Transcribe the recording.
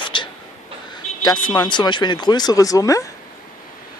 Dass man zum Beispiel eine größere Summe.